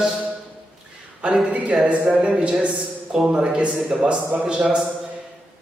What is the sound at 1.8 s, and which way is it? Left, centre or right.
A man's voice, right.